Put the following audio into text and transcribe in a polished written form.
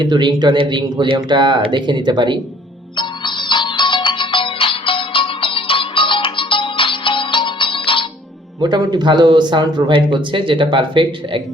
কিন্তু রিংটনের রিং ভলিউমটা দেখে নিতে পারি। মোটামুটি ভালো সাউন্ড প্রোভাইড করছে, যেটা পারফেক্ট।